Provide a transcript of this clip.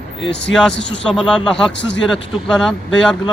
Siyasi suçlamalarla haksız yere tutuklanan ve yargılanan